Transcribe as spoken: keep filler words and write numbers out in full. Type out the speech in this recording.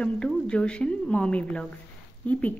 Welcome to Joshin Mommy Vlogs. ఈ pick.